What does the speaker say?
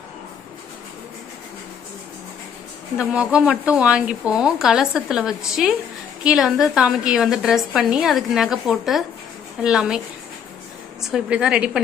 இந்த முகம் மட்டும் வாங்கிப்போம். கலசத்தில் வச்சு கீழே வந்து சாமிக்கு வந்து ட்ரெஸ் பண்ணி அதுக்கு நகை போட்டு எல்லாமே. ஸோ இப்படி தான் ரெடி பண்ணி.